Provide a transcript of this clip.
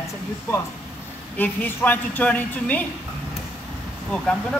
That's a good pass. If he's trying to turn into me, look, I'm gonna